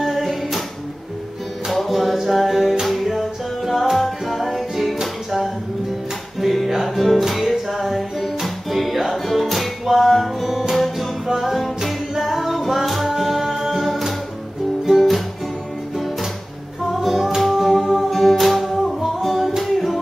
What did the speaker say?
เพราะว่าใจไม่อยากจะรักใครจริงจัง ไม่อยากต้องเสียใจ ไม่อยากต้องผิดหวังเหมือนทุกครั้งที่แล้วมา ขอ วอนให้